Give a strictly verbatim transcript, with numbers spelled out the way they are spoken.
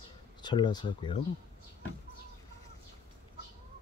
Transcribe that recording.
잘라서 하고요.